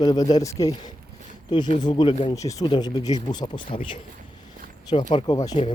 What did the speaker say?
Belwederskiej to już jest w ogóle graniczy z cudem, żeby gdzieś busa postawić. Trzeba parkować, nie wiem,